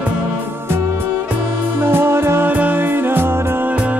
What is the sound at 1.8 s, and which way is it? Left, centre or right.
Music, right.